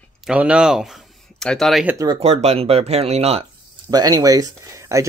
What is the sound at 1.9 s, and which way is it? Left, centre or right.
Speech, centre.